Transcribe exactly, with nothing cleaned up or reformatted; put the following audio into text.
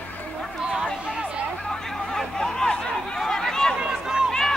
What did you say?